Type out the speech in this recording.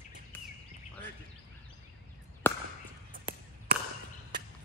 5-80.